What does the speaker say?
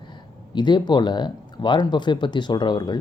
இதே போல் Warren buffet பற்றி சொல்கிறவர்கள்.